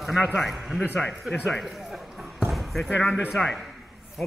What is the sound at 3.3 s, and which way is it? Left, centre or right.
Speech, centre.